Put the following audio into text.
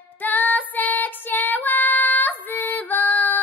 Ptôszek się òzwôł,